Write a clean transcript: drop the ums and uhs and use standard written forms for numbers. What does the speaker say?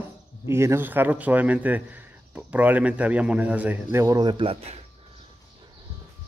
Y en esos jarros, pues obviamente, probablemente había monedas de oro, de plata.